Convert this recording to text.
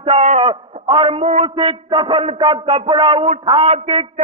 और मुंह से कफन का कपड़ा उठा के।